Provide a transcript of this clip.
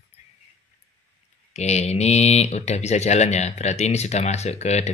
Oke, ini udah bisa jalan ya. Berarti ini sudah masuk ke.